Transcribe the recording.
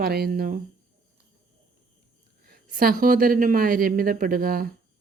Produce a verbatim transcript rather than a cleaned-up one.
പറയുന്നു. സഹോദരനുമായി രമ്യതപ്പെടുക.